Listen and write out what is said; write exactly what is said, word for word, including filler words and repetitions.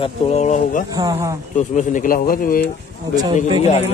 तोड़ा वोड़ा होगा। हाँ हाँ। तो उसमें से निकला होगा, तो ये बेचने के लिए।